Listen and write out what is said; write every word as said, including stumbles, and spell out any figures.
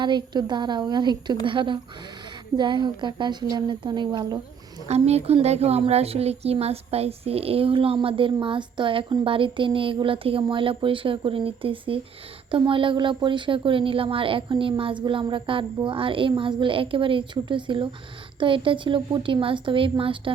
আর একটু দাঁড়াও, আর একটু দাঁড়াও। যাই হোক কাকা আসলে আপনি তো অনেক ভালো। আমি এখন দেখো আমরা আসলে কি মাছ পাইছি। এই হলো আমাদের মাছ। তো এখন বাড়িতে এনে এগুলা থেকে ময়লা পরিষ্কার করে নিতেছি। তো ময়লাগুলো পরিষ্কার করে নিলাম। আর এখন এই মাছগুলো আমরা কাটবো। আর এই মাছগুলো একেবারেই ছোটো ছিল। তো এটা ছিল পুঁটি মাছ। তবে এই মাছটা।